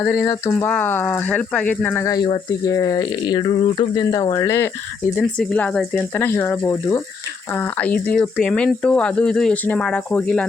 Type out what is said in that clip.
ಅದರಿಂದ ತುಂಬ ಹೆಲ್ಪ್ ಆಗೈತೆ ನನಗೆ. ಇವತ್ತಿಗೆ ಯೂಟ್ಯೂಬ್ದಿಂದ ಒಳ್ಳೆಯ ಇದನ್ನು ಸಿಗ್ಲಾತೈತಿ ಅಂತಲೇ ಹೇಳ್ಬೋದು. ಇದು ಪೇಮೆಂಟು ಅದು ಇದು ಯೋಚನೆ ಮಾಡಕ್ಕೆ ಹೋಗಿಲ್ಲ.